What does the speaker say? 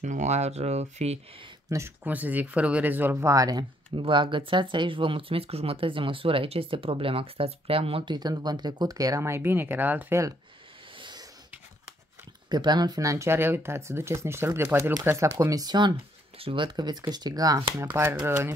Nu ar fi, nu știu cum să zic, fără o rezolvare. Vă agățați aici, vă mulțumiți cu jumătăți de măsură. Aici este problema, că stați prea mult uitându-vă în trecut, că era mai bine, că era altfel. Pe planul financiar, ia uitați, duceți niște lupte, poate lucrați la comision și văd că veți câștiga. Mi-apar.